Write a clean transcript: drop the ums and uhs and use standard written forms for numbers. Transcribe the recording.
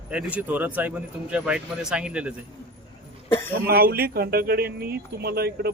त्या दिवशी थोरात साहेबांनी तुमच्या बाईटमध्ये सांगितलेलंच आहे. माऊली खंडागळेंनी तुम्हाला इकडं.